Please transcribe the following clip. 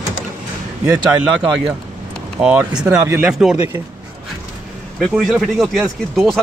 ये child lock आ गया। और इसी तरह आप ये लेफ्ट डोर देखें, बिल्कुल ओरिजिनल फिटिंग होती है इसकी। 2 साल।